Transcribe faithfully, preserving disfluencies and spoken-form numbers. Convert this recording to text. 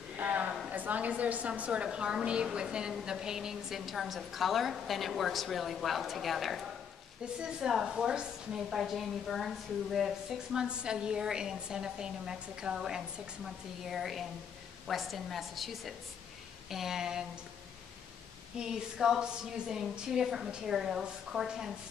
Um, as long as there's some sort of harmony within the paintings in terms of color, then it works really well together. This is a horse made by Jamie Burns, who lives six months a year in Santa Fe, New Mexico, and six months a year in Weston, Massachusetts. And he sculpts using two different materials, Corten.